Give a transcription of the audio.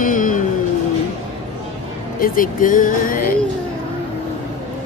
Is it good?